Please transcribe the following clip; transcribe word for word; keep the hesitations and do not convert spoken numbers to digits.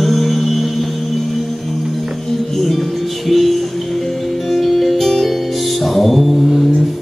In the trees, so.